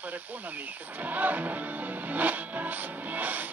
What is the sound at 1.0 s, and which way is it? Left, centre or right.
Music, right.